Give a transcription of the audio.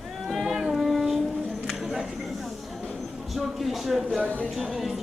Jokey şef ya, gece 1.